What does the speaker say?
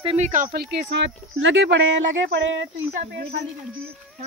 में काफल के साथ लगे पड़े हैं, लगे पड़े हैं, 3-4 पेड़ खाली कर दिए।